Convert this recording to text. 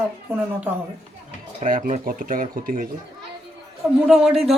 8:45 হবে। প্রায় আপনার কত টাকার ক্ষতি হয়েছে? মোটামুটি।